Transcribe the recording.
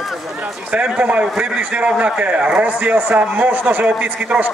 Tempo majú približne rovnaké, rozdiel sa možno, že opticky trošku.